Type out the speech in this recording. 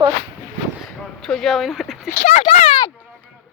Çocuğa oyun oynatıyor.